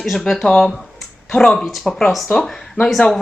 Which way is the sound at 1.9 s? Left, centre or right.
Centre.